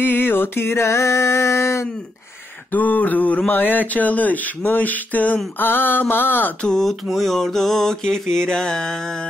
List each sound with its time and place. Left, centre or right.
0.0 s a sound: left
2.7 s speech: left
6.7 s mantra: centre